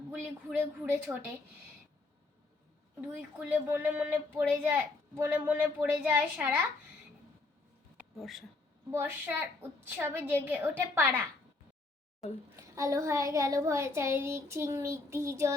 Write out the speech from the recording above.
গুলি ঘুরে ঘুরে ছোটে। দুই কূলে বনে বনে পড়ে যায়, বনে বনে পড়ে যায় সারা। বর্ষা। বর্ষার উৎসবে জেগে ওঠে পাড়া। আলো হয়ে গেল ভয়ে চারিদিক ঝিকমিক দিঘি জল।